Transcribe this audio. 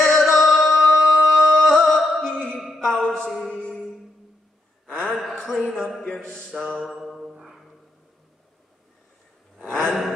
Up, ye bowsy, and clean up yourself. And